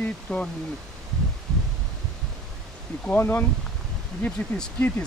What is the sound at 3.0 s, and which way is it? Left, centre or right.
Speech, left.